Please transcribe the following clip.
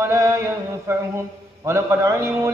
ولا ينفعهم. ولقد علموا.